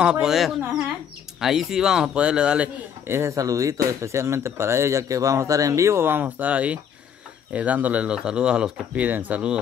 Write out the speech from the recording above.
A poder. Uno, ajá. Ahí sí vamos a poderle darle ese saludito especialmente para ellos, ya que vamos a estar en vivo, vamos a estar ahí dándole los saludos a los que piden saludos.